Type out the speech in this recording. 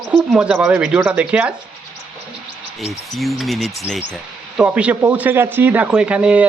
খুব মজা পাবে ভিডিওটা দেখে আজ। A few minutes later. তো অফিসে পৌঁছে গেছি। দেখো এখানে।